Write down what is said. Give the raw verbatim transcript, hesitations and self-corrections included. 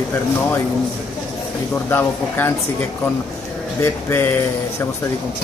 Per noi. Ricordavo poc'anzi che con Beppe siamo stati compagni.